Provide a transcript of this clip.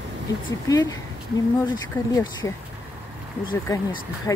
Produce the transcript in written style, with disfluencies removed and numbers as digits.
И теперь немножечко легче уже, конечно, ходить.